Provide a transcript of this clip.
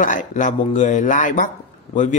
Lại là một người lai Bắc với việc.